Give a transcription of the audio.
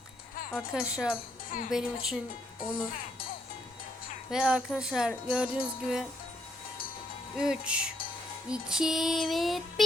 Arkadaşlar, bu benim için onur. Ve arkadaşlar, gördüğünüz gibi 3, 2 ve 1.